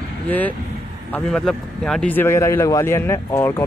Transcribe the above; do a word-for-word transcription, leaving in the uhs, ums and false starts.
ये अभी मतलब यहाँ डीजे वगैरह भी लगवा लिया इनने और।